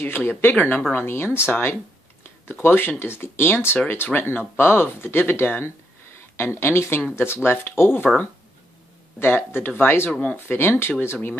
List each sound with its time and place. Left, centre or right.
0.0 s speech: left
0.9 s speech: left
4.1 s speech: left
9.2 s speech: left